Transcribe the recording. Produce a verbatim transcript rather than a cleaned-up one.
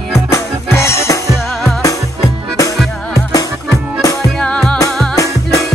Вертится круглая, круглая.